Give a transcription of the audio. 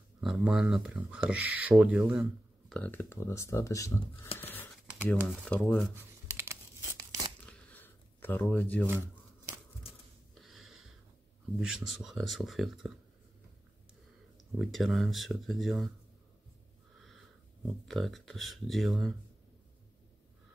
Нормально, прям хорошо делаем. Так, этого достаточно. Делаем второе. Второе делаем. Обычно сухая салфетка. Вытираем все это дело. Вот так это все делаем.